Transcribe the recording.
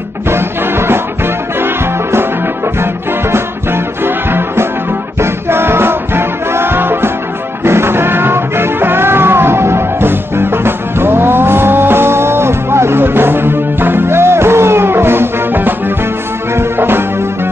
Get down, get down, get down, get down. Oh, my goodness. Yeah.